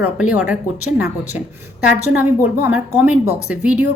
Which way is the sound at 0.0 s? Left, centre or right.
Centre.